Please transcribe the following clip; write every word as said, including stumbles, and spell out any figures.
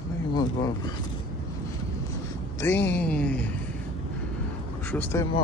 Dang. Should stay more.